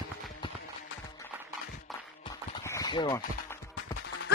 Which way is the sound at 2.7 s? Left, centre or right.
Centre.